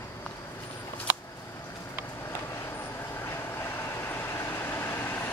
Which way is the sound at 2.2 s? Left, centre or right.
Left.